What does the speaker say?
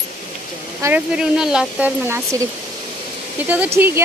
ᱟᱨ ᱯᱷᱤᱨ ᱩᱱᱟᱹᱜ ᱞᱟᱛᱟᱨ ᱢᱮᱱᱟᱜᱼᱟ ᱥᱤᱲᱤ᱾ ᱱᱤᱛᱚᱜ ᱫᱚ ᱴᱷᱤᱠ ᱜᱮᱭᱟ᱾